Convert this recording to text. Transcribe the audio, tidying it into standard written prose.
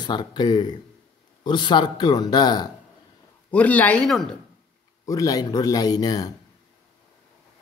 Circle, ഒരു സർക്കിളുണ്ട്, ഒരു ലൈനുണ്ട്, ഒരു ലൈനുണ്ട്, ഒരു ലൈന്.